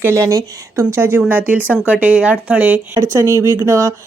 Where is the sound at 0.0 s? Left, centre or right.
Right.